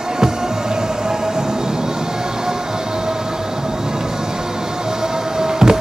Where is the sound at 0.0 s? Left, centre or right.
Centre.